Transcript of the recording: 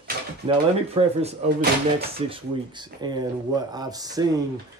Now let me preface over the next 6 weeks and what I've seen.